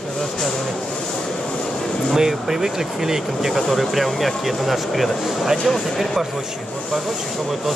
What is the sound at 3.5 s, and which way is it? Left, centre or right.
Speech, centre.